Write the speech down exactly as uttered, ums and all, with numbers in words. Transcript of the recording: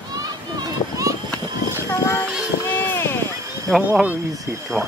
かわいいね。 What easy って。